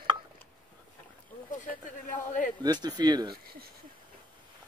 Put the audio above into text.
Hoeveel zitten er nou al in? Dit is de vierde.